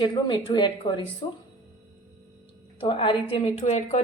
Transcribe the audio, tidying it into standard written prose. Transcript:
જેટલું મીઠું એડ કરીશું. તો આ રીતે મીઠું એડ કરી.